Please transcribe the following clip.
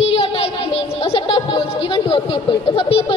Stereotype means a set of rules given to a people. If a people